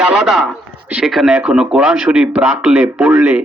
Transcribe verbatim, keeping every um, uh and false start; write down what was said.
আলাদা, সেখানে এখনো কোরআন শরীফ রাখলে, পড়লে।